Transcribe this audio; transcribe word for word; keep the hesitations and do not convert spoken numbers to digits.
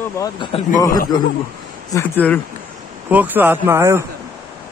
बहुत गर्मी। बहुत गर्मी भयो साथीहरू, फोक्सो हातमा आयो।